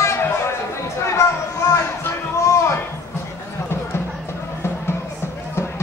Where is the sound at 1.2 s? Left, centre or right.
Left.